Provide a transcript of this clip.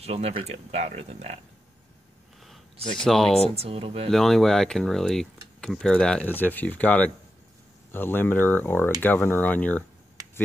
It'll never get louder than that. Does that kind of make sense a little bit? The only way I can really compare that is if you've got a limiter or a governor on your